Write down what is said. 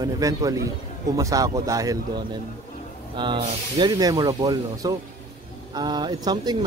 And eventually, pumasa ako dahil doon and very memorable, no? So, it's something.